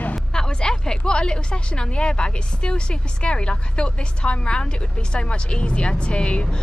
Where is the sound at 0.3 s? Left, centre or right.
Left.